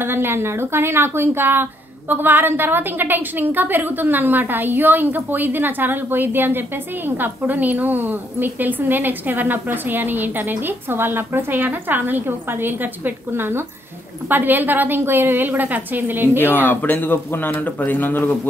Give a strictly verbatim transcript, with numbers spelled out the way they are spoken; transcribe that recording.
అన్నాడు. కానీ నాకు ఇంకా ఒక వారం తర్వాత ఇంకా టెన్షన్ ఇంకా పెరుగుతుంది అనమాట. అయ్యో ఇంకా పోయిద్ది నా ఛానల్ పోయిద్ది అని చెప్పేసి ఇంకా అప్పుడు నేను మీకు తెలిసిందే నెక్స్ట్ ఎవరిని అప్రోచ్ అయ్యాను ఏంటనేది. సో వాళ్ళని అప్రోచ్ అయ్యాను, ఛానల్కి ఒక పదివేలు ఖర్చు పెట్టుకున్నాను. పదివేల తర్వాత ఇంకో ఇరవై వేలు కూడా ఖర్చు అయింది లేండి. అప్పుడు ఎందుకు ఒప్పుకున్నానంటే పదిహేను వందలు.